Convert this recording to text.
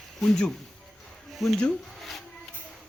Kunju Kunju.